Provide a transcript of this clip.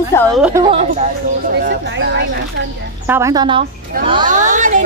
Sự đúng không? Sao bản tên đâu? Đó.